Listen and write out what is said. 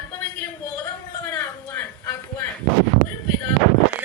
അല്പമെങ്കിലും ബോധമുള്ളവനാക്കുവാൻ ഒരു പിതാവ്.